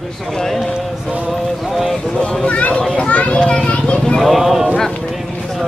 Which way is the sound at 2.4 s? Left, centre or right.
Left.